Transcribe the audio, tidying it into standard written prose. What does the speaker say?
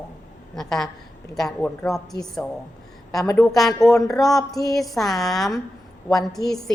2นะคะ เป็นการโอนรอบที่2มาดูการโอนรอบที่ 3 วันที่